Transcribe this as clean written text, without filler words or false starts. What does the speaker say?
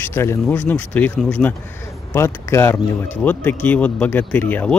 Считали нужным, что их нужно подкармливать. Вот такие вот богатыри. А вот.